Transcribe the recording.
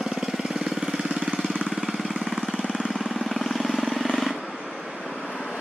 (no speech)